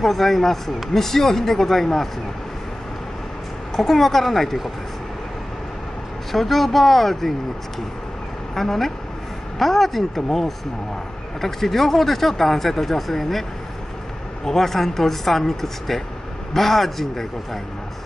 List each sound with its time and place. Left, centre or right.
0.0 s speech: centre
3.7 s speech: centre
6.3 s speech: centre
8.5 s speech: centre
14.6 s speech: centre